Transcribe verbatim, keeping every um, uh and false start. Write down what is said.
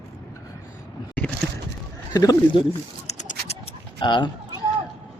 Don't do this. Uh,